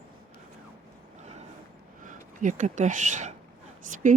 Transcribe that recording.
Яке теж спить.